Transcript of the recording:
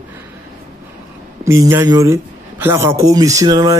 Mi nya nyuie ɖe. Parce que axɔako mi si nana.